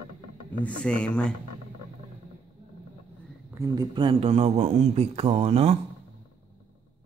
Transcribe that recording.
insieme. Quindi prendo nuovo un piccono.